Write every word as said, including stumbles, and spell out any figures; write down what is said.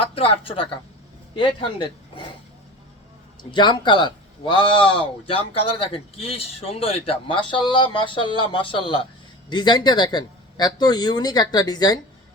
মাত্র আটশো টাকা, এইট হান্ড্রেড। জাম কালার, ওয়াও, জাম কালার দেখেন কি সুন্দর এটা। মাশাল্লাহ, মাশাল্লাহ, মাশাল্লাহ। ডিজাইনটা দেখেন, এত ইউনিক একটা ডিজাইন।